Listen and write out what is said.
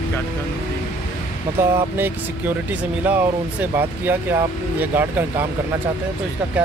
Guard का नौकरी मिल गया। मतलब आपने एक सिक्योरिटी से मिला और उनसे बात किया कि आप ये गार्ड का काम करना चाहते हैं, तो इसका क्या